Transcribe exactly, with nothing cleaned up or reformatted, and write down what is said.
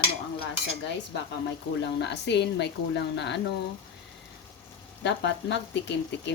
Ano ang lasa, guys. Baka may kulang na asin, may kulang na ano. Dapat magtikim-tikim.